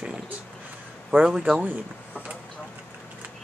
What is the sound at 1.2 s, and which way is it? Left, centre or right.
Speech, centre.